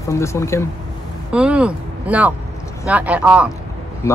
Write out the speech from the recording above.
From this one, Kim? No, not at all.